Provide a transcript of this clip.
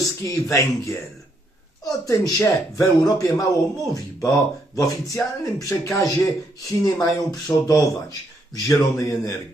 Węgiel. O tym się w Europie mało mówi, bo w oficjalnym przekazie Chiny mają przodować w zielonej energii.